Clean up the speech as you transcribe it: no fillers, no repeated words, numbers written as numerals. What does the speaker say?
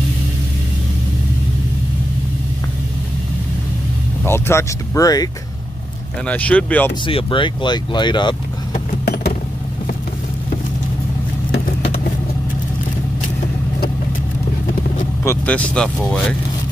I'll touch the brake, and I should be able to see a brake light light up. Put this stuff away.